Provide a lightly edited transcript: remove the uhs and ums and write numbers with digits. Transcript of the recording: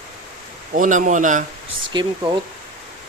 Una muna, skim coat.